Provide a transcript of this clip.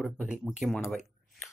முக்கியமானவை.